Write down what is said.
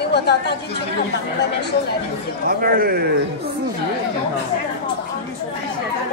给我到大街去看吧，外面收来的。那边是40。